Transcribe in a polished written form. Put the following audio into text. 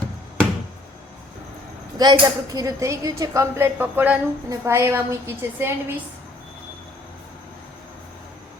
Guys, આપણું ખીરું થઈ ગયું છે કમ્પ્લીટ પકોડાનું અને ભાઈ એવા મૂકી છે સેન્ડવિચ.